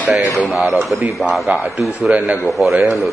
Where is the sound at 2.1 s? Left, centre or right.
Right.